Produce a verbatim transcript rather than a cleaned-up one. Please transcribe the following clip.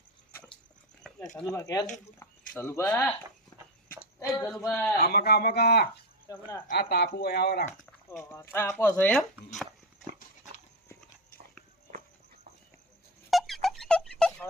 એટલે ધનુભા ઘેર છે? જલુભા, એ જલુભા. આમકા આમકા. હમણાં. આ તાપુ હોય આવરા. ઓહો, આપો છો એમ?